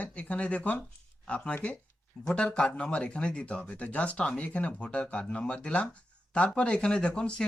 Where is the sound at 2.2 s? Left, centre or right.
Centre.